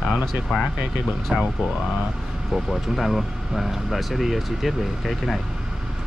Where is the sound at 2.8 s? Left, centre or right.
Centre.